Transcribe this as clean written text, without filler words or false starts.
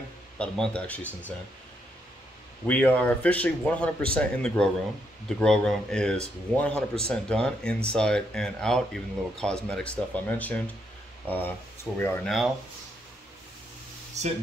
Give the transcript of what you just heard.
About a month actually since then. We are officially 100% in the grow room. The grow room is 100% done inside and out, even the little cosmetic stuff I mentioned. That's where we are now. Sitting